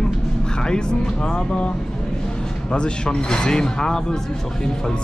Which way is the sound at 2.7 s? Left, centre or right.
Left.